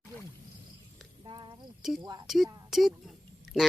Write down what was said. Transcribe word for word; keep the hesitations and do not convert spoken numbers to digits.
จึดจึดจึด